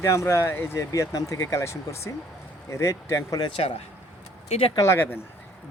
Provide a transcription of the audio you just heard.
এটা আমরা এই যে ভিয়েতনাম থেকে কালেকশন করছি, রেড ট্যাঙ্ক ফলের চারা। এটা একটা লাগাবেন।